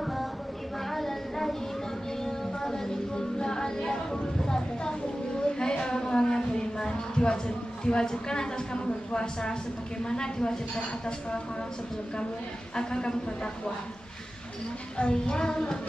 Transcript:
Kutiba 'alal ladzina min qablikum la'allakum tattaqun. Hai orang-orang yang beriman, diwajibkan atas kamu berpuasa sebagaimana diwajibkan atas orang-orang sebelum kamu agar kamu bertakwa. Ayyaman.